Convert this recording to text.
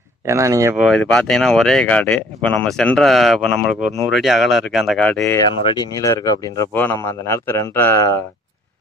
ஏன்னா நீங்கள் இப்போ இது பார்த்தீங்கன்னா ஒரே காடு. இப்போ நம்ம சென்ற இப்போ நம்மளுக்கு ஒரு 100 அடி அகலம் இருக்குது அந்த காடு, 200 அடி நீளம் இருக்குது அப்படின்றப்போ நம்ம அந்த நிலத்தை ரெண்டாக